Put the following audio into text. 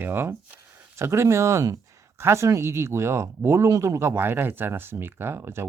자, 그러면 가수는 1이고요. 몰농도가 Y라 했지 않았습니까? 자,